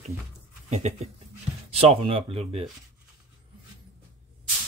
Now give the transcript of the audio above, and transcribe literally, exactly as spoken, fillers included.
Soften up a little bit.